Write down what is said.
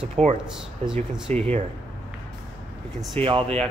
Supports, as you can see here. You can see all the